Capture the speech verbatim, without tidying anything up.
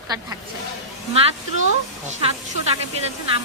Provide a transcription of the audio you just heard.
থাকছে মাত্র সাতশো টাকা পেয়ে যাচ্ছেন।